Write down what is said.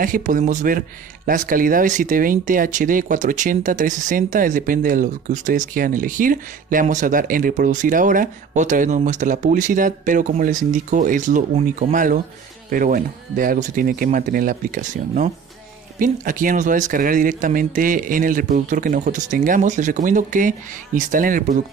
Podemos ver las calidades 720, HD, 480, 360, es depende de lo que ustedes quieran elegir. Le vamos a dar en reproducir ahora. Otra vez nos muestra la publicidad, pero como les indico es lo único malo. Pero bueno, de algo se tiene que mantener la aplicación, ¿no? Bien, aquí ya nos va a descargar directamente en el reproductor que nosotros tengamos. Les recomiendo que instalen el reproductor.